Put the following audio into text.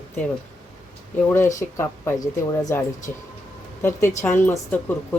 ते बघा, एवढे असे काप पाहिजे तेवढ्या जाडीचे, तर ते छान मस्त कुरकुरीत.